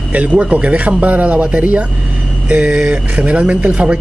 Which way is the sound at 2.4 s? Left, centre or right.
Right.